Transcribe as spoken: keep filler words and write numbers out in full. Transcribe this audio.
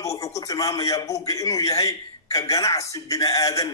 Wuxuu ku tilmaamayaa buugga inuu yahay ka ganacsi bini aadan.